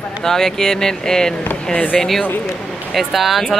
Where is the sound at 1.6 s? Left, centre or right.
Left.